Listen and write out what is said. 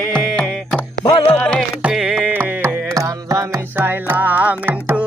ভালো। সিগারেটে গাঞ্জা মিশাইলাম। মিন্টু।